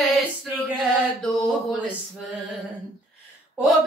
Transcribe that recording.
Strigă Duhul Sfânt. O.